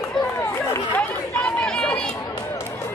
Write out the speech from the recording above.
Stop it, Annie!